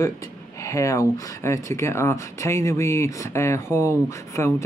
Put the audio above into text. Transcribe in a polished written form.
Hell to get a tiny wee hall filled.